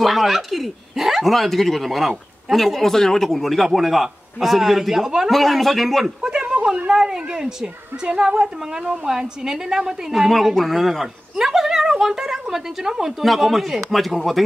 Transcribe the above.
Kwagokiri. Nono aye tiga gocha magana ao. Onye osacha gocha kondwani iga abwo iga. Ase rigere tiga. Mwana omusacha ondwani. Kote mogondo narenge inche. Inche nabwate mang'ana omwanchi, naende namotebi naye. Mwana gokuna nene gari. Nagocha naro ogontera nkomate inche nomonto Nako onyuomire. machi kogote.